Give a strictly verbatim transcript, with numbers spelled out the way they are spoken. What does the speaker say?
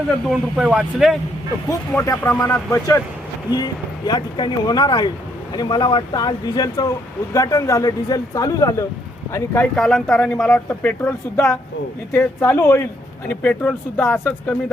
जर दोन रुपये वाचले तर खूप मोठ्या प्रमाणात बचत ही या ठिकाणी होणार आहे. आणि मला वाटतं आज डिझेलचं उद्घाटन झालं, डिझेल चालू झालं आणि काही कालांतराने मला वाटतं पेट्रोलसुद्धा इथे चालू होईल आणि पेट्रोलसुद्धा असंच कमी.